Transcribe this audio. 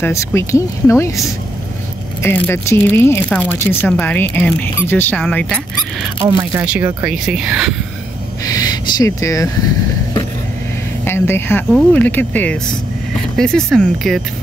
The squeaky noise in the TV if I'm watching somebody and it just sound like that. Oh my gosh, she go crazy. She do. And they have, oh, look at this. This isn't good.